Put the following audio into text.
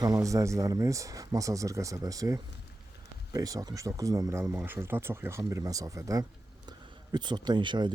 Kanal izləyicilərimiz, Masazır qəsəbəsi 569 nömrəli marşruta çox yaxın bir məsafədə 3 sotda inşa edilmiş.